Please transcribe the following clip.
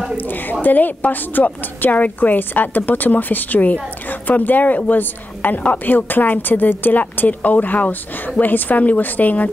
The late bus dropped Jared Grace at the bottom of his street. From there it was an uphill climb to the dilapidated old house where his family was staying.